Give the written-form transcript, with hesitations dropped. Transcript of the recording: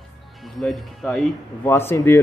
Os LED que tá aí, eu vou acender.